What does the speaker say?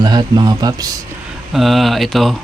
Lahat mga paps. Ito.